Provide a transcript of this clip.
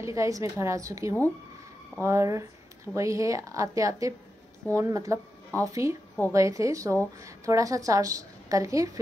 Guys मैं घर आ चुकी हूँ और वही है, आते आते फ़ोन मतलब ऑफ ही हो गए थे, सो थोड़ा सा चार्ज करके।